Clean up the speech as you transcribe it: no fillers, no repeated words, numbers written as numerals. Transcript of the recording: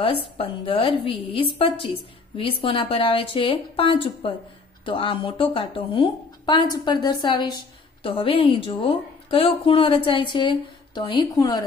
10, 15, 20, 25. 20 કોના પર આવે છે? 5 ઉપર. તો આ મોટો કાંટો હું 5 ઉપર દર્શાવીશ. તો હવે અહીં જુઓ, કયો ખૂણો રચાય છે? તો અહીં ખૂણો